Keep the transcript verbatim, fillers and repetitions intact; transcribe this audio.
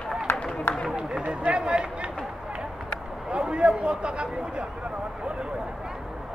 Nilisema hii kitu Kabuye akakuja.